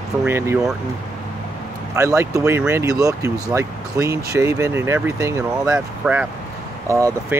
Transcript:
For Randy Orton. I liked the way Randy looked. He was like clean shaven and everything and all that crap. The